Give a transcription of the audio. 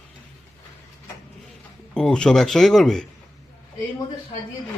ও সব একসঙ্গে করবে? এই মধ্যে সাজিয়ে।